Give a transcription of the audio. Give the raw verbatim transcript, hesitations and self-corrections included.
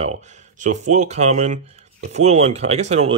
So foil common, the foil uncommon, I guess I don't really